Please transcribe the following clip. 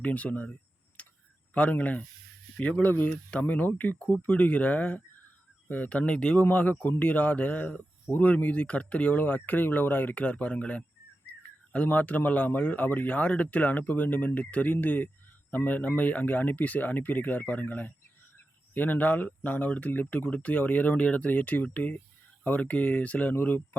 அப்படின்னு சொன்னார். பாருங்களேன், எவ்வளவு தம்மை நோக்கி கூப்பிடுகிற, தன்னை தெய்வமாக கொண்டிராத ஒருவர் மீது கர்த்தர் எவ்வளவு அக்கறை உள்ளவராக இருக்கிறார் பாருங்களேன். அது மாத்திரமல்லாமல் அவர் யாரிடத்தில் அனுப்ப வேண்டும் என்று தெரிந்து நம்மை அங்கே அனுப்பியிருக்கிறார் பாருங்களேன். ஏனென்றால் நான் அவரிடத்தில் லிஃப்ட் கொடுத்து அவர் ஏற வேண்டிய இடத்தில் ஏற்றிவிட்டு அவருக்கு சில நூறு.